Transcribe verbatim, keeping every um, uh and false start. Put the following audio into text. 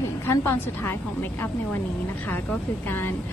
ถึงขั้นตอนสุดท้ายของเมคอัพในวันนี้นะคะ ก็คือการ